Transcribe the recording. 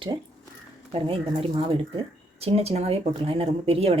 பாருங்கள், இந்த மாதிரி மாவு எடுத்து சின்ன சின்னமாகவே போட்டுடலாம். ஏன்னா ரொம்ப பெரிய வடை.